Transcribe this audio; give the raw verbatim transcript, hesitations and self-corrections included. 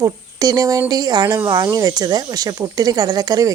പുട്ടിന് വേണ്ടി ആണ് വാങ്ങി വെച്ചത്. പക്ഷേ പുട്ടിന് കടലക്കറി.